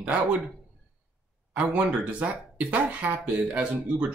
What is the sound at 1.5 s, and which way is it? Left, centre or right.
Speech, centre.